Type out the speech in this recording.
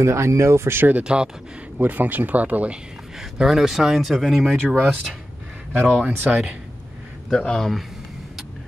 And I know for sure the top would function properly. There are no signs of any major rust at all inside the